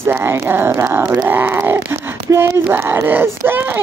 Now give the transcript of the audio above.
Place.